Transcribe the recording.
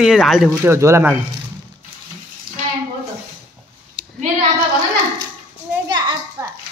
हालिदिएको त्यो झोलामा। मेरो आपा भन न। मेरो आपा।